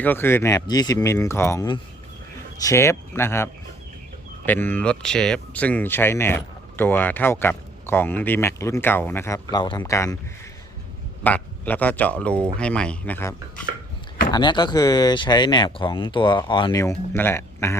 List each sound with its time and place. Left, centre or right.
0.0 s speech: centre
11.2 s speech: centre